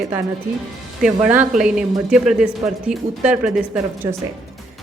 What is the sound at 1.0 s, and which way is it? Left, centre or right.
Speech, centre.